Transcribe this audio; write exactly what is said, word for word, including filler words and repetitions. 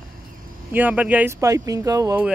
यहाँ पर guys piping का हुआ हुआ।